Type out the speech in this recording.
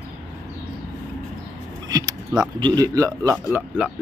La, ju ri, la, la, la, la.